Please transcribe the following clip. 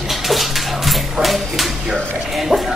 Okay, Frank is a jerk. I can't deny.